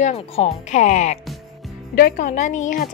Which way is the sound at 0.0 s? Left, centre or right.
Left.